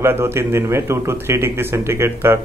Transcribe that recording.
अगला 2-3 दिन में 2 to 3 degree centigrade तक।